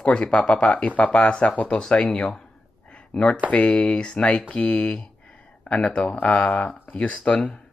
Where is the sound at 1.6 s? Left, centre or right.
Centre.